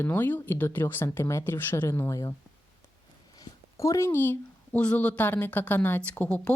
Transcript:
І до 3 см шириною. Корені у золотарника канадського.